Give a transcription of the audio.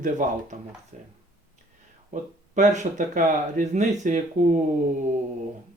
Девалтом оцим. От перша така різниця, яку